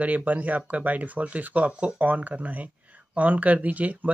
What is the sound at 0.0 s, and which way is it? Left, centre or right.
Speech, right.